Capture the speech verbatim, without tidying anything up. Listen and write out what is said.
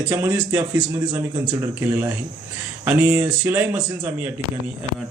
त्याच्यामध्येच त्या फीसमध्येच आम्ही कन्सिडर केलेलं आहे. आणि शिलाई मशीन्स आम्ही या ठिकाणी.